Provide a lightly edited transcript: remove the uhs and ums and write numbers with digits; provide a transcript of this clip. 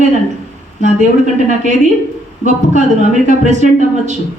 లేదంట. నా దేవుడి కంటే నాకేది గొప్ప కాదు. నువ్వు అమెరికా ప్రెసిడెంట్ అవ్వచ్చు.